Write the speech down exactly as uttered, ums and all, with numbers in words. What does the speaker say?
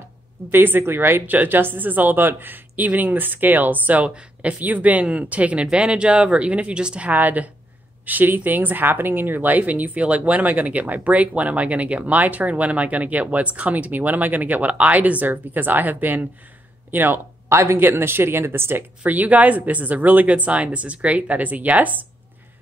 Basically, right? Justice is all about evening the scales. So if you've been taken advantage of, or even if you just had shitty things happening in your life and you feel like, when am I gonna get my break? When am I gonna get my turn? When am I gonna get what's coming to me? When am I gonna get what I deserve? Because I have been, you know, I've been getting the shitty end of the stick. For you guys, this is a really good sign. This is great. That is a yes.